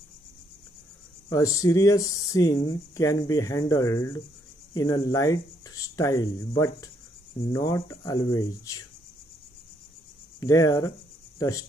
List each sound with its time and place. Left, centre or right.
1.3 s speech: centre
10.4 s speech: centre